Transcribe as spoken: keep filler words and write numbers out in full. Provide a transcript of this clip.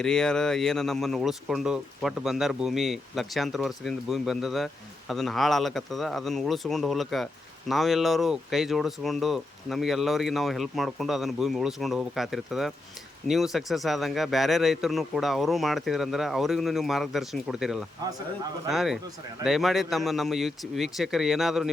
ಹಿರಿಯರು ಏನು ನಮ್ಮನ್ನು ಉಳಿಸ್ಕೊಂಡು ಕೊಟ್ಟು ಬಂದಾರ ಭೂಮಿ, ಲಕ್ಷಾಂತರ ವರ್ಷದಿಂದ ಭೂಮಿ ಬಂದದ, ಅದನ್ನು ಹಾಳು ಆಗ್ಲಕತ್ತದ. ಅದನ್ನು ಉಳಿಸ್ಕೊಂಡು ಹೋಗ್ಲಕ್ಕ ನಾವೆಲ್ಲರೂ ಕೈ ಜೋಡಿಸ್ಕೊಂಡು ನಮಗೆಲ್ಲರಿಗೆ ನಾವು ಹೆಲ್ಪ್ ಮಾಡಿಕೊಂಡು ಅದನ್ನು ಭೂಮಿ ಉಳಿಸ್ಕೊಂಡು ಹೋಗ್ಬೇಕಾತಿರ್ತದ. ನೀವು ಸಕ್ಸಸ್ ಆದಂಗೆ ಬೇರೆ ರೈತರು ಕೂಡ ಅವರು ಮಾಡ್ತಿದ್ರಂದ್ರೆ ಅವ್ರಿಗೂ ನೀವು ಮಾರ್ಗದರ್ಶನ ಕೊಡ್ತೀರಲ್ಲ. ಹಾಂ ರೀ, ದಯಮಾಡಿ ತಮ್ಮ ನಮ್ಮ ವೀಕ್ಷ ವೀಕ್ಷಕರು ಏನಾದರೂ.